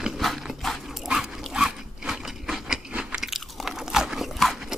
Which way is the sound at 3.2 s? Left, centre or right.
Centre.